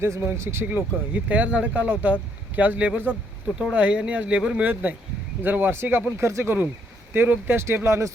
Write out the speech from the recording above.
Businessman, शिक्षक लोक ही तयार झाडं का लावतात की आज लेबरचा तुटवडा आहे आणि आज लेबर मिळत नाही. जर वार्षिक आपण खर्च करून ते रोप त्या स्टेपला आणत.